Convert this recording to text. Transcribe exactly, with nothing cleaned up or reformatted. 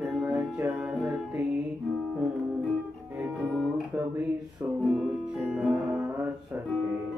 इतना चाहती हूँ कि तू कभी सोच ना सके।